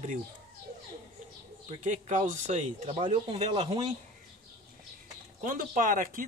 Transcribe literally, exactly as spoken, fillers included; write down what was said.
Abriu. Por que causa isso aí? Trabalhou com vela ruim. Quando para aqui,